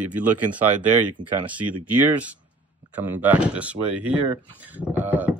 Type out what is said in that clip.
If you look inside there, you can kind of see the gears coming back this way here.